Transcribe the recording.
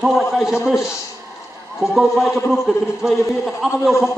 Noah Kajsa Mus. Voor Kootwijkerbroek de 342 Annewil van.